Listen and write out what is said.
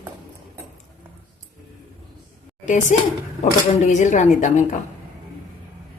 పెట్టేసి ఒక 2 విజిల్ రానిద్దాం ఇంకా.